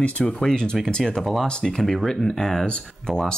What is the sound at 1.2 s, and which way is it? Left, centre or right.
Speech, centre.